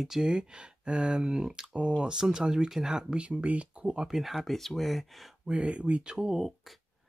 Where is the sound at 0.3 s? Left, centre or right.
Right.